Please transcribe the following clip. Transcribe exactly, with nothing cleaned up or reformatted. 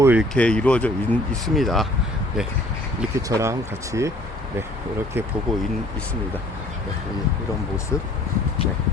이렇게 이루어져 있, 있습니다. 네, 이렇게 저랑 같이 네, 이렇게 보고 있, 있습니다. 네, 이런 모습. 네.